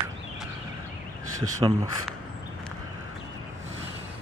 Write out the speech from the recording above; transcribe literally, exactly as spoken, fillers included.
This is some of.